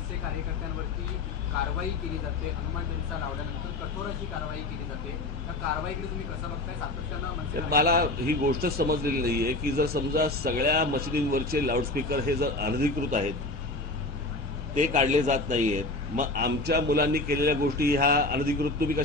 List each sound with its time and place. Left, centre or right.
7.7 s a man's voice: right
14.8 s a man's voice: right